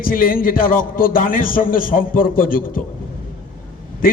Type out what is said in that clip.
ছিলেন যেটা রক্তদানের সঙ্গে সম্পর্কযুক্ত।